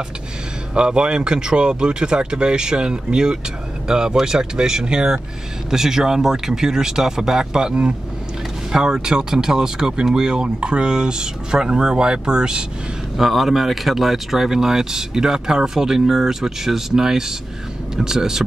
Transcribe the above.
Volume control, Bluetooth activation, mute, voice activation here. This is your onboard computer stuff, a back button, power tilt and telescoping wheel and cruise, front and rear wipers, automatic headlights, driving lights. You do have power folding mirrors, which is nice. It's a